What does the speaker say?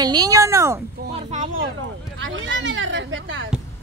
El niño no. Por favor. A Gila me la respetas.